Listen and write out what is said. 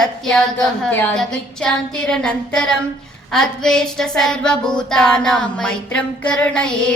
త్యాగం త్యాగిచ్చాంతిరనంతరం అద్వేష్ట సర్వభూతానాం మైత్రం కరుణ.